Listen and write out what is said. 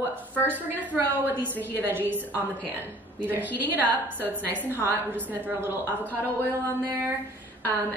First, we're gonna throw these fajita veggies on the pan. We've been heating it up so it's nice and hot. We're just gonna throw a little avocado oil on there.